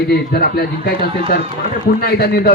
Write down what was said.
जर आपल्याला जिंकायचं असेल तर. मात्र पुन्हा एकदा निर्धाव.